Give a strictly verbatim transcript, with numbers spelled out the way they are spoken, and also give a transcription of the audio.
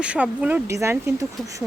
সবগুলোর ডিজাইন কিন্তু খুব সুন্দর।